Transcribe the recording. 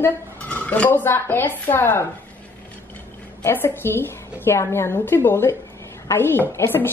Eu vou usar essa aqui, que é a minha NutriBullet. Aí, essa